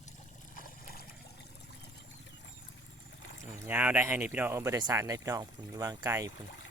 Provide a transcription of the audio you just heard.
ยาวได้ไฮ่นี่พี่น้อง บ่ได้สั้นได้พี่น้อง พุ้นอยู่วางไกลพุ้น